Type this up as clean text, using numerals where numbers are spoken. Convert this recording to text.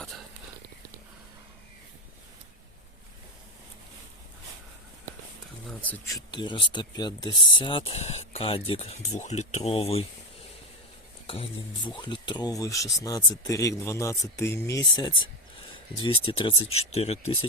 13 450, кадік двохлітровий. Кадік двохлітровий, 16 рік, 12 місяць, 234 тисячі.